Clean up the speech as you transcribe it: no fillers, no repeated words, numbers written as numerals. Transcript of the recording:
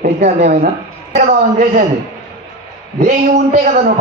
పెట్టినారు ఏమైనా కదా మనం చేసేది. దేహి ఉంటే కదా నువ్వు.